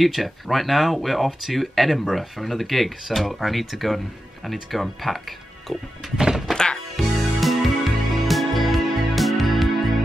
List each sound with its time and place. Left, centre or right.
0.0 s speech: centre
6.5 s music: left
7.0 s music: centre